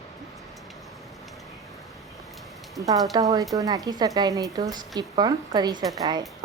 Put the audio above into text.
ભાવતા હોય તો નાખી શકાય, નહીં તો સ્કીપ પણ કરી શકાય.